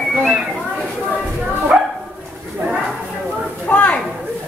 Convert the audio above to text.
Time.